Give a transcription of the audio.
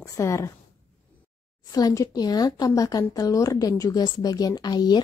Mixer. Selanjutnya, tambahkan telur dan juga sebagian air.